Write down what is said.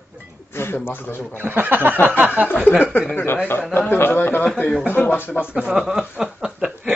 なってますでしょうかね。なってるんじゃないかな。なってるんじゃないかなっていう予想はしてますけど。